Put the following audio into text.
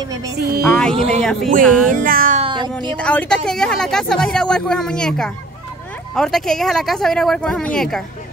Sí. Ay, ni me había fijado. Huela, qué bonita. Ahorita que llegues a la casa vas a ir a jugar con esa muñeca. Ahorita que llegues a la casa vas a ir a jugar con esa muñeca.